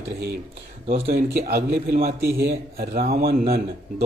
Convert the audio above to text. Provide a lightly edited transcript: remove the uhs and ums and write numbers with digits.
रही। दोस्तों इनकी अगली फिल्म आती है रावणन।